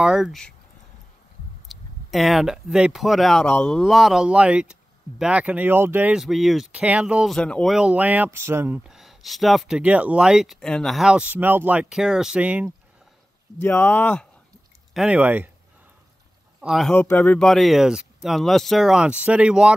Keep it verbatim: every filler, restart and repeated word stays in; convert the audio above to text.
And they put out a lot of light. Back in the old days, we used candles and oil lamps and stuff to get light, and the house smelled like kerosene. Yeah. Anyway, I hope everybody is, unless they're on city water.